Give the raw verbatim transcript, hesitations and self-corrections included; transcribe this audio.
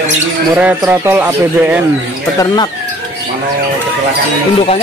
Murai trotol A P B N peternak. Indukannya.